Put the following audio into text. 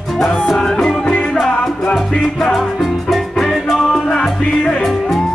La salud y la platica, que no la tire.